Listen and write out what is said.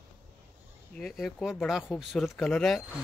ये एक और बड़ा खूबसूरत कलर है।